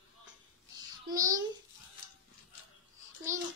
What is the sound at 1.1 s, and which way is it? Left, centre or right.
Babbling, centre.